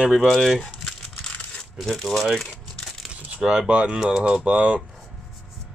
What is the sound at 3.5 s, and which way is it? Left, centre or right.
Speech, right.